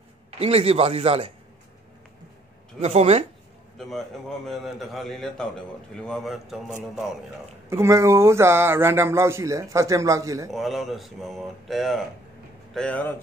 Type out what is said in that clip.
အင်္ဂလိပ်ဆေး ဘာဆေးစားလဲ။ Metformin။ ဒီမှာ metformin တခါလေးလဲသောက်တယ်ပေါ့။ဒီလိုပါပဲ ကျောင်းသားလုံးသောက်နေတာပဲ။ အခုဟိုဥစ္စာ random ဘယ်လောက်ရှိလဲ၊ fasting ဘယ်လောက်ရှိလဲ။ ဟိုလောက်တော့ရှိမှာပေါ့။100 100တော့။